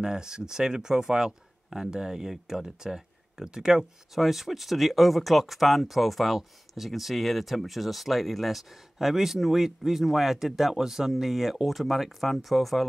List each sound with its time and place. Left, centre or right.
0.0 s speech: centre